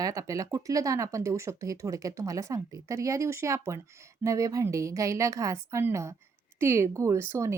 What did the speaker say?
आपल्याला कुठलं दान आपण देऊ शकतो हे थोडक्यात तुम्हाला सांगते. तर या दिवशी आपण नवे भांडे, गाईला घास, अन्न, तीळ, गूळ, सोने.